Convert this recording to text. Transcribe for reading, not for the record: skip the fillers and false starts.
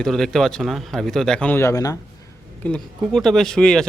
ভিতরে দেখতে পাচ্ছ না, আর ভিতরে দেখানো যাবে না, কিন্তু কুকুরটা বেশ শুয়েই আছে।